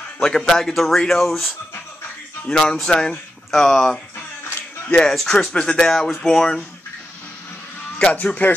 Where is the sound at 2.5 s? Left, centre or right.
Centre.